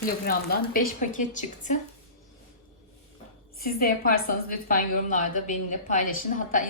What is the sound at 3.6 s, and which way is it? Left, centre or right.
A woman's voice, left.